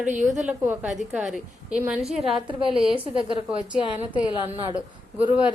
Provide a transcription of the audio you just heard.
యూదులకు ఒక అధికారి. ఈ మనిషి రాత్రివేళ యేసు దగ్గరకు వచ్చి ఆయనతో ఇలా అన్నాడు, గురువర్యా,